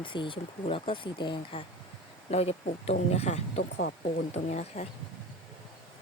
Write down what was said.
สีชมพูแล้วก็สีแดงค่ะ เราจะปลูกตรงเนี้ยค่ะ ตรงขอบปูนตรงนี้นะคะ